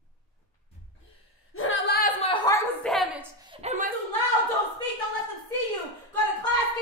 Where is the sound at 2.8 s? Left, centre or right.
Centre.